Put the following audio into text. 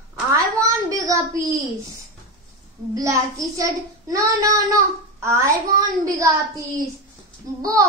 I want bigger piece." Blackie said, "No, no, no, I want bigger piece." Both.